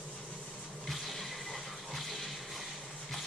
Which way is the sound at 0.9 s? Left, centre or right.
Centre.